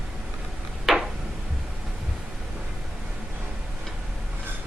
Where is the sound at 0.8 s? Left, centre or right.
Centre.